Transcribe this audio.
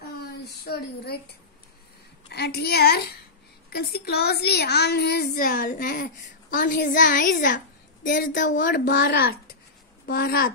I showed you, right? And here you can see closely on his eyes, there is the word Bharat. Bharat.